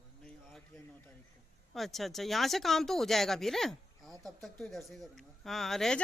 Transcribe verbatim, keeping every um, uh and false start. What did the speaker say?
नहीं, आठ या नौ तारीख को। अच्छा अच्छा, यहाँ से काम तो हो जाएगा फिर। हाँ, तब तक तो इधर से ही करूँगा। हाँ, रह।